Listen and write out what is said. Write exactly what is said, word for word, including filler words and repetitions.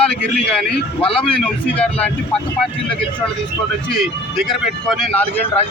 గిర్ని కానీ, వల్లభనేని వంశీ గారు లాంటి పక్క పార్టీల్లో గెలిచిన వాళ్ళు తీసుకొని వచ్చి దగ్గర పెట్టుకొని నాలుగేళ్ళు రాజ.